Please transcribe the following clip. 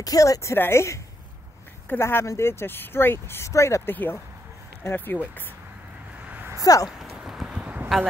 Kill it today because I haven't did just straight up the hill in a few weeks. So I